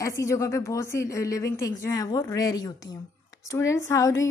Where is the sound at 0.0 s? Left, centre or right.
Centre.